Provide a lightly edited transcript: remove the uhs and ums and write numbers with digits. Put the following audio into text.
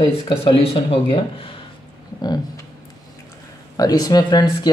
इसका सॉल्यूशन हो गया। और इसमें फ्रेंड्स क्या